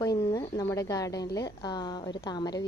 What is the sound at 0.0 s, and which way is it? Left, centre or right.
Speech, centre.